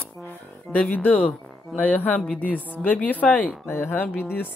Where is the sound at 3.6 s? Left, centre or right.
Left.